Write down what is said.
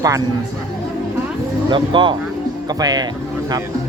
ปั่น แล้วก็กาแฟครับ